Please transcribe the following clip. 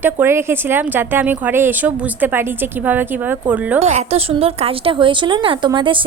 করে রেখেছিলাম যাতে আমি ঘরে এসেও বুঝতে পারি যে কিভাবে কিভাবে করলো। তো এত সুন্দর কাজটা হয়েছিল না, তোমাদের।